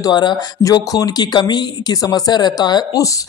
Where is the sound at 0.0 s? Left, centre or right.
Left.